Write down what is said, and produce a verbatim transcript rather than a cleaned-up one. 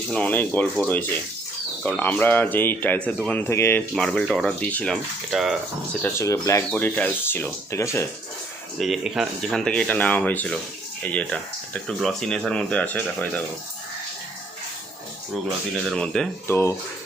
পিছনে অনেক গল্প রয়েছে, কারণ আমরা যেই টাইলসের দোকান থেকে মার্বেলটা অর্ডার দিয়েছিলাম, এটা সেটা হচ্ছে black body tiles ছিল, ঠিক আছে? এই যে এখান যেখান থেকে এটা নেওয়া হয়েছিল, এই যে এটা এটা একটু গ্লসিনেসের মধ্যে আছে। দেখো, এই দেখো, পুরো গ্লসিনেসের মধ্যে। তো।